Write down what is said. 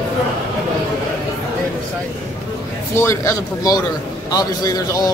Damn exciting. Floyd, as a promoter, obviously there's all